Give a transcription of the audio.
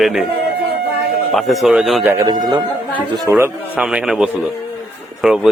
ট্রেনে পাশে সৌরভের জন্য জায়গা দেখেছিলাম, কিন্তু সৌরভ সামনে এখানে বসলো। সৌরভ।